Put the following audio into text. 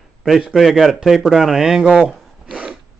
Basically, I got it tapered on an angle.